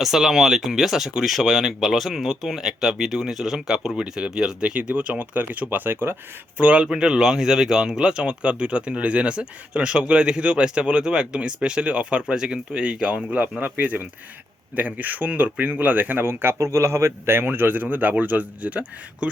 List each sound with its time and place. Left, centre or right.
0.0 s speech: centre; by 6.1 s right
6.6 s speech: centre